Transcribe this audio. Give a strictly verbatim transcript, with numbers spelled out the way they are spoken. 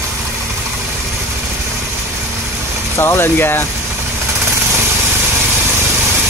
Sau đó lên ga.